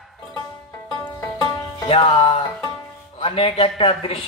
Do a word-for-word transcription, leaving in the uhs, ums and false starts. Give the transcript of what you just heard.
ইয়া অনেক একটা দৃশ্য।